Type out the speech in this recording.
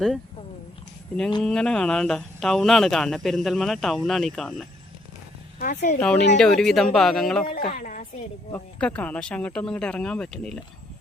പിന്നെ ഇങ്ങനെ കാണാറുണ്ടോ? ടൗണാണ് കാണുന്നത്, പെരിന്തൽമണ്ണ ടൗണാണ് ഈ കാണുന്നത്. ടൗണിന്റെ ഒരുവിധം ഭാഗങ്ങളൊക്കെ കാണാം. പക്ഷെ അങ്ങോട്ടൊന്നും ഇങ്ങോട്ട് ഇറങ്ങാൻ പറ്റുന്നില്ല.